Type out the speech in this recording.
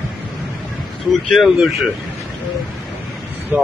Suv keldi o'sha.